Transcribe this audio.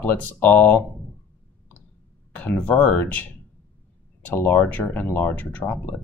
Droplets all converge to larger and larger droplets.